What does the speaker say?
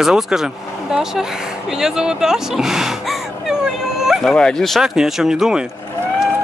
Зовут, скажи? Даша. Меня зовут Даша. Давай, один шаг, ни о чем не думай.